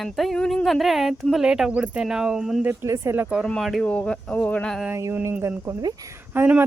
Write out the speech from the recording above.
ಅಂತ. ಈವ್ನಿಂಗ್ ಅಂದರೆ ತುಂಬ ಲೇಟ್ ಆಗಿಬಿಡುತ್ತೆ. ನಾವು ಮುಂದೆ ಪ್ಲೇಸ್ ಎಲ್ಲ ಕವರ್ ಮಾಡಿ ಹೋಗೋಣ ಈವ್ನಿಂಗ್ ಅಂದ್ಕೊಂಡ್ವಿ. ಅಂದರೆ.